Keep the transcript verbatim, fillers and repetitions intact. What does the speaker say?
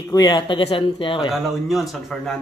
Kuya, taga saan siya, kuya? Taga La Union, San Fernando.